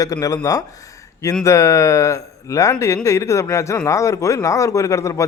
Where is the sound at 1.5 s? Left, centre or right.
Left.